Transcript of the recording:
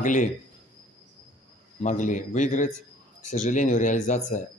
Могли выиграть. К сожалению, реализация.